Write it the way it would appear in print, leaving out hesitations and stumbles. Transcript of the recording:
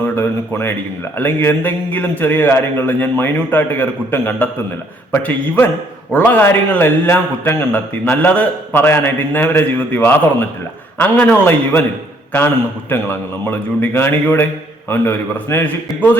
കൊണയടിക്കുന്നില്ല, അല്ലെങ്കിൽ എന്തെങ്കിലും ചെറിയ കാര്യങ്ങളിൽ ഞാൻ മൈന്യൂട്ടായിട്ട് കയറി കുറ്റം കണ്ടെത്തുന്നില്ല. പക്ഷെ ഇവൻ ഉള്ള കാര്യങ്ങളിലെല്ലാം കുറ്റം കണ്ടെത്തി നല്ലത് പറയാനായിട്ട് ഇന്നേവരെ ജീവിതത്തിൽ വാ തുറന്നിട്ടില്ല. അങ്ങനെയുള്ള ഇവനിൽ കാണുന്ന കുറ്റങ്ങളങ്ങ് നമ്മൾ ചൂണ്ടിക്കാണിക്കൂടെ? അവന്റെ ഒരു പ്രശ്നം. Big boss.